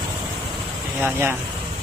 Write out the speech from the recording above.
Ayan, yan.